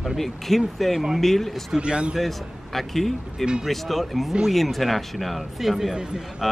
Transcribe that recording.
Para mí, 15.000 estudiantes aquí en Bristol, muy internacional también.